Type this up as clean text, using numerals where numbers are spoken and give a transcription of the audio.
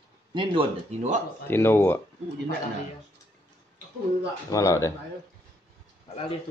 Ni ndun tinduk. Tinduk. Malau deh.